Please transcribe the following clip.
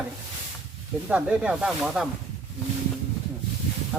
เป็นสั้นได้แนวทางหมอธรรม